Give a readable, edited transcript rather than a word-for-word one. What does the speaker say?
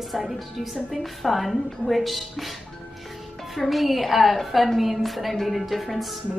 Decided to do something fun, which for me, fun means that I made a different smoothie.